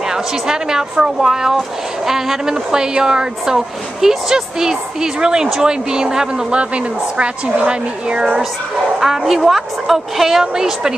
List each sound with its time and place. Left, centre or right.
0.1 s speech: centre
6.5 s a woman's voice: right
9.0 s speech: centre